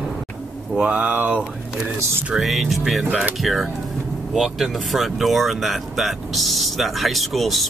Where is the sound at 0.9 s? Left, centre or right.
Right.